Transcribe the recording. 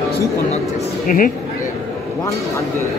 Two conductors. One at the